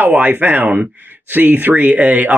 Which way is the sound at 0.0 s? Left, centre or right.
Right.